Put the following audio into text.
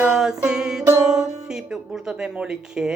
La, si, do, si. Burada bemol 2.